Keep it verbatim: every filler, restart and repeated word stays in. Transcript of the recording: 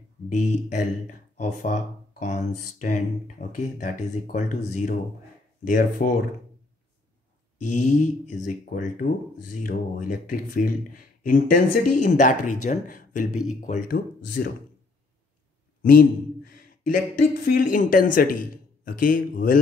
D L of a constant, okay, that is equal to zero. Therefore, E is equal to zero. Electric field intensity in that region will be equal to zero. Mean electric field intensity, okay, will